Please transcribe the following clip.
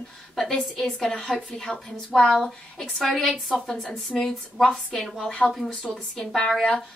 But this is going to hopefully help him as well. Exfoliates, softens and smooths rough skin while helping restore the skin barrier.